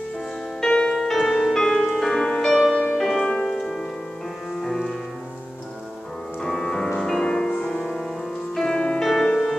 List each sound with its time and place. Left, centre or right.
0.6 s music: centre
2.4 s music: centre
3.3 s music: centre
3.5 s music: centre
6.4 s music: centre